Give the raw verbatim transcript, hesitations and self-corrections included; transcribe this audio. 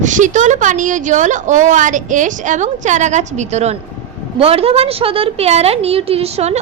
শীতল পানীয় জল, ওআরএস এবং চারাগাছ বিতরণ। বর্ধমান সদর পেয়ারা নিউট্রিশন।